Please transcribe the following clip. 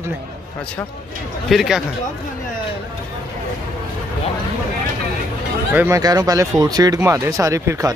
अच्छा फिर क्या खाएं भाई? मैं कह रहा हूँ पहले फूड सीट घुमा दें सारी, फिर खाते।